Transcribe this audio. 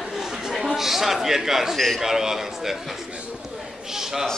Շատ երկար չէի կարողանում ստեղ հասնել։ Շատ։